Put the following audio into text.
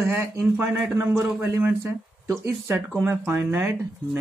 है infinite number of elements है, तो इस सेट को मैं फाइनाइट।